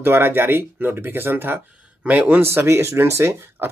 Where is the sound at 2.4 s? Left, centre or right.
Right.